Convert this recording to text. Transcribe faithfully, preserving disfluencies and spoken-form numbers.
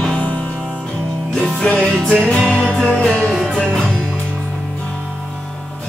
Det fløyte, det, det.